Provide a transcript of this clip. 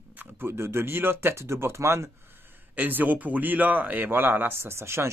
de Lille, tête de Botman, 1-0 pour Lille, et voilà, là ça change.